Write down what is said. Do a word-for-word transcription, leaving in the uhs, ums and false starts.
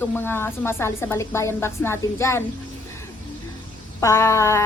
Itong mga sumasali sa balikbayan box natin dyan. Pa.